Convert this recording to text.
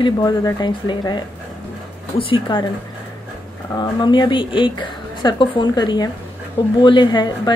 बहुत ज़्यादा टाइम ले रहा है, उसी कारण। मम्मी अभी एक सर को फ़ोन करी है, वो बोले हैं।